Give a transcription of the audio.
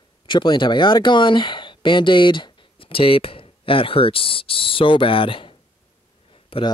Triple antibiotic on, Band-Aid, tape. That hurts so bad. But